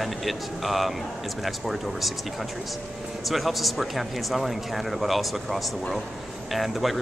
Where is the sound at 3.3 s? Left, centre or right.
Centre.